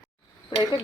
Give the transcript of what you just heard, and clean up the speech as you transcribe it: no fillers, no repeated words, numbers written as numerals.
ఇప్పుడైతే.